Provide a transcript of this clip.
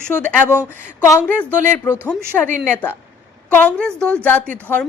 এবং কংগ্রেস দলের প্রথম সারির নেতা। কংগ্রেস দল জাতি ধর্ম।